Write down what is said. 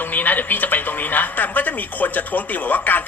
ตรงนี้นะ เดี๋ยวพี่จะไปตรงนี้นะ แต่มันก็จะมีคนจะท้วงติงบอกว่าการ